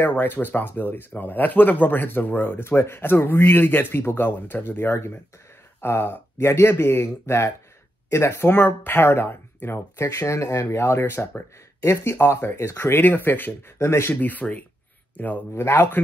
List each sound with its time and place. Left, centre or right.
0.0 s speech: left
10.0 s speech: left
13.7 s speech: left
14.3 s speech: left
15.5 s speech: left